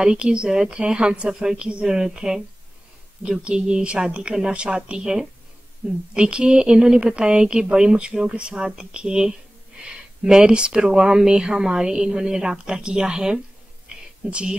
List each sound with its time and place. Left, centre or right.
0.0 s a woman's voice: centre
8.1 s speech: centre
8.4 s a woman's voice: right